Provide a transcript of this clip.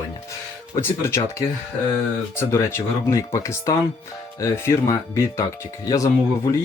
Оці перчатки, це, до речі, виробник Пакистан, фірма B-Tactic. Я замовив в.